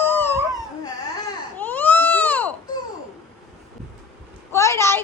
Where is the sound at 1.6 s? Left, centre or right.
Centre.